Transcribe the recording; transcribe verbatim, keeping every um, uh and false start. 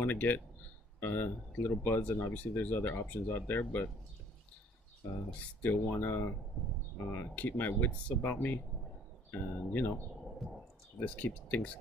Want to get a little buzz, and obviously there's other options out there, but uh, still want to uh, keep my wits about me, and you know, just keep things.